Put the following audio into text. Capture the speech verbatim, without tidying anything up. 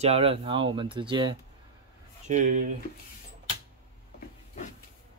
加热，然后我们直接去。